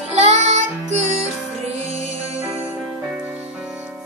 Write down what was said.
Leggur frið.